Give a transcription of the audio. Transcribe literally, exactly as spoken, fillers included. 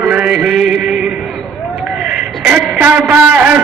नहीं। एक।